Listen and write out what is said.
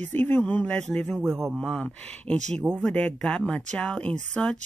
She's even homeless, living with her mom. And she over there got my child in such.